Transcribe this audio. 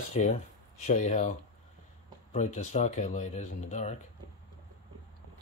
Here, show you how bright the stock headlight is in the dark.